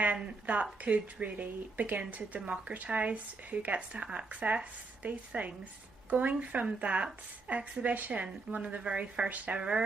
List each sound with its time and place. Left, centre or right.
0.0 s a woman's voice: right